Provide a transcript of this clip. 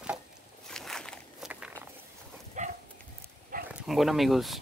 Bueno amigos,